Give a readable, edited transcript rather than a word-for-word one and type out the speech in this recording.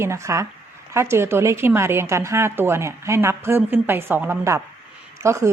นะคะ ถ้าเจอตัวเลขที่มาเรียงกัน 5 ตัวเนี่ย ให้นับเพิ่มขึ้นไป 2 ลำดับ ก็คือ